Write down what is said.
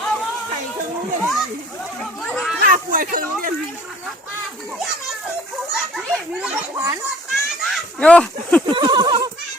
ไข่เครื่องโรงเรียน หน้าป่วยเครื่องโรงเรียน โอ้